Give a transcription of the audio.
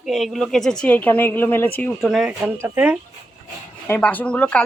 এইগুলো কেচেছি, এইখানে এগুলো মেলেছি উঠোনের এখানটাতে। এই বাসনগুলো কাল।